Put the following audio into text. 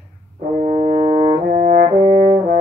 (no speech)